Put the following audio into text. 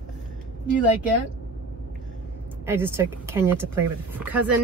You like it? I just took Kenya to play with her cousin.